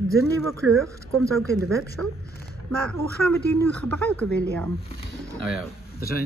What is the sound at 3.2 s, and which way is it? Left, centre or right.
Speech, centre.